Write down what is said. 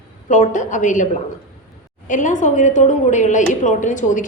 Plot available ആണ്. എല്ലാ സൗകര്യത്തോടും കൂടെയുള്ള ഈ പ്ലോട്ടിന് ചോദിക്കുന്ന